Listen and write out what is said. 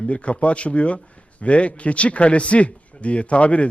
Bir kapı açılıyor ve Keçi Kalesi diye tabir